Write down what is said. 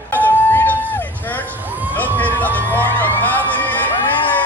The Freedom City Church, located on the corner of Hadley and Greeley.